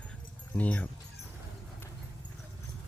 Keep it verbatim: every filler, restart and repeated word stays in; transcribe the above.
นี่ครับ